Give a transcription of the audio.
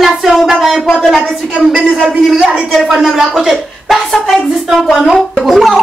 La se yon bagay enpòtan l ap esplike m, Ebenezer vini l rale telefòn nan l rakwoche. Bagay sa pa egziste ankò non. Ou wè.